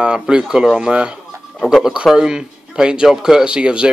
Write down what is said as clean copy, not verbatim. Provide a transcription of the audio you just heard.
Blue colour on there. I've got the chrome paint job courtesy of